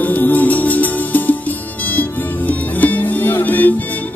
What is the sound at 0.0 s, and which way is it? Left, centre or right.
Music, left.